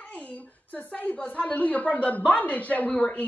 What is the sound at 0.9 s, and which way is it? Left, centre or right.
Speech, left.